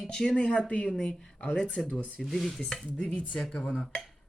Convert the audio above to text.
Чи негативний, але це досвід. Дивіться, дивіться, яке воно.